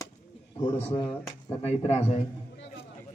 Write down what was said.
थोडस त्यांनाही त्रास आहे.